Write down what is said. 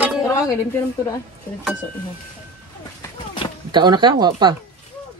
Pero okay, limpyo naman to daan. Kauna ka, wa pa.